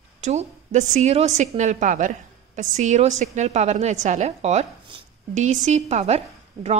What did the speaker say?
To the zero signal power. ഇപ്പോൾ zero signal power എന്ന് വെച്ചാൽ or DC power drawn.